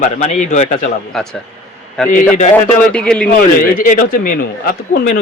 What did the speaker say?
মানে এই ড্রয়ারটা চালাবো। আচ্ছা, এটা অটোমেটিক্যালি নিয়ে নেবে। এই যে এটা হচ্ছে মেনু, আপনি কোন মেনু।